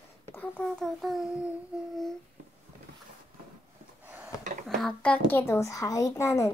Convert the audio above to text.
따다다당. 아깝게도 사이다는.